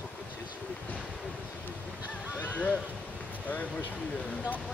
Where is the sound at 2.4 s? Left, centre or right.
Left.